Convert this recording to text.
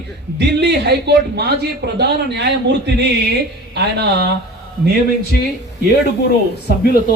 Delhi high court మాజీ ప్రధాన న్యాయమూర్తిని ఆయన నియమించి 7 సభ్యులతో.